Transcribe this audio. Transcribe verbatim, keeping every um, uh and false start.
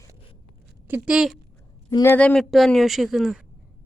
Kitty, നിന്നതേ Mittu അന്വേഷിക്കുന്നു.